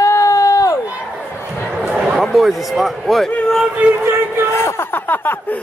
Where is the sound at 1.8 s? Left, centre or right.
Right.